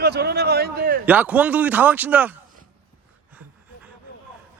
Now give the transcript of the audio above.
저런 애가 아닌데. 야, 공항도둑이 다 망친다.